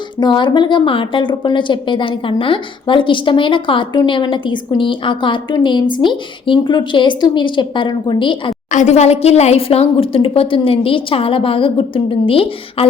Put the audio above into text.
నార్మల్గా మాటల రూపంలో చెప్పేదానికన్నా వాళ్ళకి ఇష్టమైన కార్టూన్ ఏమన్నా తీసుకుని ఆ కార్టూన్ నేమ్స్ని ఇంక్లూడ్ చేస్తూ మీరు చెప్పారనుకోండి, అది వాళ్ళకి లైఫ్ లాంగ్ గుర్తుండిపోతుందండి. చాలా బాగా గుర్తుంటుంది.